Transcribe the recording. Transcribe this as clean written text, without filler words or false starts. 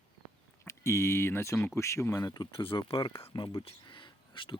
І на цьому кущі в мене тут зоопарк, мабуть, штук.